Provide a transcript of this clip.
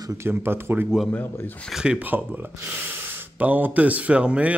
Ceux qui aiment pas trop les goûts amers, bah, ils ont créé Proud, voilà. Parenthèse fermée.